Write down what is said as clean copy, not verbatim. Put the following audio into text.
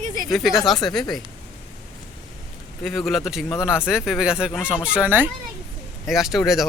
পেঁপে গাছ আছে, পেঁপেগুলো তো ঠিক মতন আছে, পেঁপে গাছের কোনো সমস্যা নাই। এই গাছটা উঠে দাও।